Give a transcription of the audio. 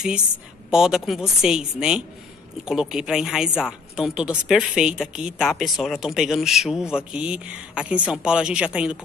Fiz poda com vocês, né? E coloquei pra enraizar. Estão todas perfeitas aqui, tá, pessoal? Já estão pegando chuva aqui. Aqui em São Paulo a gente já tá indo pro